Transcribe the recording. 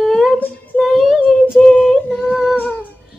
अब नहीं जीना।